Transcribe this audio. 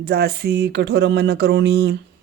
जासी कठोर मन करुणी.